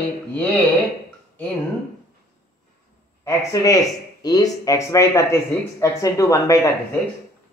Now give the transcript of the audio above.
A in x days is x by 36, x into 1 by 36.